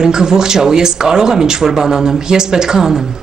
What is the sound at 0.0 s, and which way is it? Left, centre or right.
Speech, right.